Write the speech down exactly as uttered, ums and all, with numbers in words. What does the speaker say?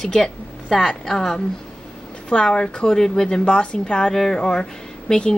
To get that um, flower coated with embossing powder or making